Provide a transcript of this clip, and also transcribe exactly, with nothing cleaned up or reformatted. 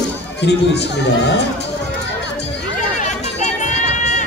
그리고 있습니다.